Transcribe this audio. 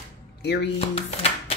Aries.